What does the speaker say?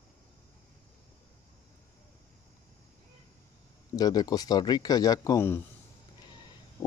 Desde Costa Rica, ya con